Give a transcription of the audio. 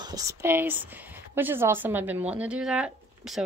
The space, which is awesome. I've been wanting to do that. So